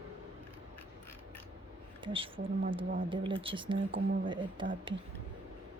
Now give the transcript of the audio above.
Теж форма 2, дивлячись, на якому ви етапі.